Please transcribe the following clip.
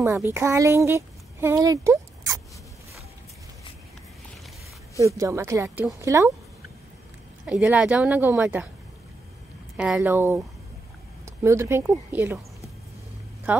माँ भी खा लेंगे। है लड्डू, रुक जाओ मैं खिलाती हूँ। खिलाऊं? इधर आ जाओ ना गौ माता। हेलो, मैं उधर फेंकूं? ये लो खाओ।